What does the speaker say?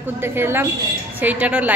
দেখে এলাম, সেইটারও।